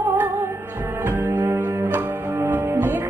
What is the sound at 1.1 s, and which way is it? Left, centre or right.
Music, right.